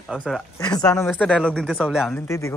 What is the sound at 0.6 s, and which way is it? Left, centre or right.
Speech, centre.